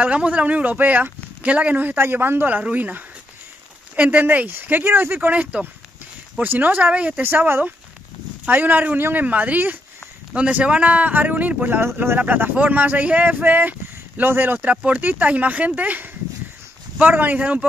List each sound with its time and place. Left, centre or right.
0.0 s speech: centre; by 5.3 s right
5.3 s speech: centre
12.2 s speech: right